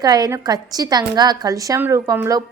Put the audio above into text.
కాయను ఖచ్చితంగా కలుషం రూపంలో.